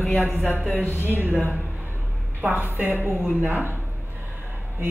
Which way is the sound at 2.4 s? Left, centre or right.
Right.